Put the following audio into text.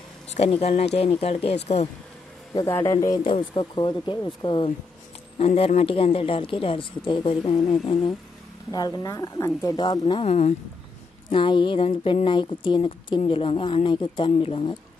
उसका निकालना चाहिए। निकाल के उसको जो गार्डन रहे तो उसको खोद के उसको अंदर मट्टी के अंदर डाल के डाल सकते हैं। கொதிக்க डाல்னா அந்த டாக்னா நாய். இதை வந்து பெண் நாய் குத்தி, அந்த குத்தின்னு சொல்லுவாங்க. ஆண் நாய் குத்தான்னு சொல்லுவாங்க.